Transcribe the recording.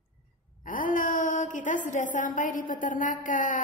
Halo, kita sudah sampai di peternakan.